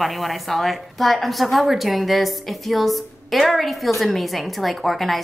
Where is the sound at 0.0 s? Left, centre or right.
Centre.